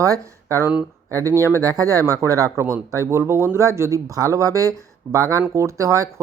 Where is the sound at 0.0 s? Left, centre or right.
Right.